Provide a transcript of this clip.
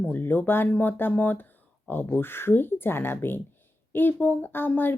মূল্যবান মতামত অবশ্যই জানাবেন এবং আমার।